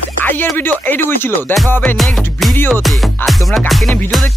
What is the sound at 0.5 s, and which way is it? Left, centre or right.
Speech, left.